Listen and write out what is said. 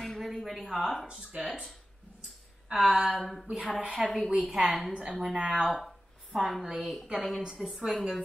Really, really hard, which is good. We had a heavy weekend and we're now finally getting into the swing of